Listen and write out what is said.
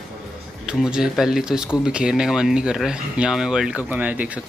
तो मुझे पहले तो इसको बिखेरने का मन नहीं कर रहा है। यहाँ मैं वर्ल्ड कप का मैच देख सकता।